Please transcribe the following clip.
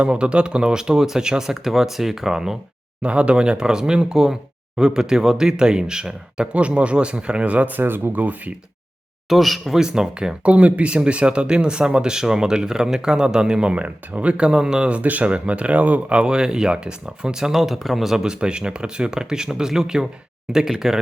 Саме в додатку налаштовується час активації екрану, нагадування про розминку, випити води та інше. Також можлива синхронізація з Google Fit. Тож, висновки. Colmi P71 – сама дешева модель виробника на даний момент. Виконана з дешевих матеріалів, але якісно. Функціонал та програмне забезпечення працює практично без глюків, декілька.